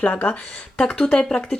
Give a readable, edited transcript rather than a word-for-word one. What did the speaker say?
Flaga, tak tutaj praktycznie.